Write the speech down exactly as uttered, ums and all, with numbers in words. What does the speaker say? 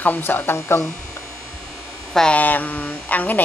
Không sợ tăng cân. Và ăn cái này.